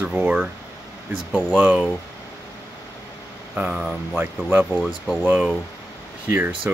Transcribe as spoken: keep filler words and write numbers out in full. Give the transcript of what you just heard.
Reservoir is below, um, like the level is below here. So.